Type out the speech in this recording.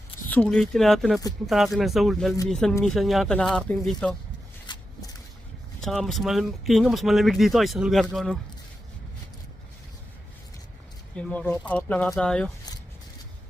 Sulitin natin ang pagpunta natin ng Seoul dahil minsan-minsan yata nakarating dito. Tsaka mas malamig, tingin ko mas malamig dito kaysa sa lugar ko, no? Yun mga rope out na nga tayo.